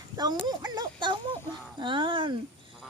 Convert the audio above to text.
ตองมุมันลูกตองมุอัน